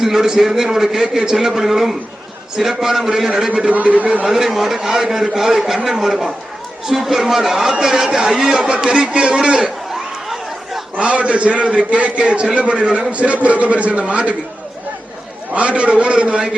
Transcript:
சேர்ந்து நம்முடைய கே செல்லப்பணிகளும் சிறப்பான முறையில் நடைபெற்றுக் கொண்டிருக்கு. மதுரை மாவட்டம் காரைக்காடு காவை கண்ணன் மாடுப்பான். சூப்பர் மாடு. ஆத்தாரி ஆத்தா ஐயோ அப்பா தெரிக்க விடுது. மாவட்ட செயலர் திரு கே செல்லப்பணி வழங்கும் சிறப்பு ரொக்க பரிசு அந்த மாட்டுக்கு. மாட்டோட ஓனர் வந்து வாங்கி.